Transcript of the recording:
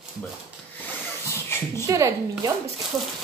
Ouais. De l'aluminium, parce que...